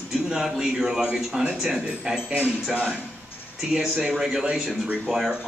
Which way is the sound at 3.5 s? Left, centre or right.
Centre.